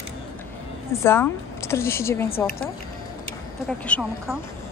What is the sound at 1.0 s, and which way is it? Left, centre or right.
A woman's voice, centre.